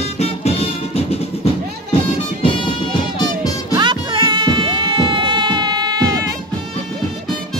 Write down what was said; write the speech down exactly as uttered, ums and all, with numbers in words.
Up.